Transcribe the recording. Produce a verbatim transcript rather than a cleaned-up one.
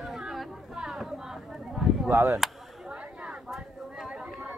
Gwawen.